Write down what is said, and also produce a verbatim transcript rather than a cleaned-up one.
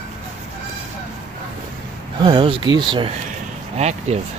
Oh, those geese are active.